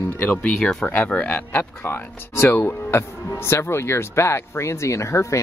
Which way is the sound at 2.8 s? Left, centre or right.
Left.